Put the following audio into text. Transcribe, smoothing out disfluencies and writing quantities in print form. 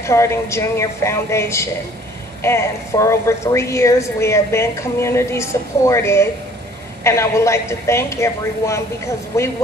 Harding Jr. Foundation. And for over 3 years, we have been community supported. And I would like to thank everyone because we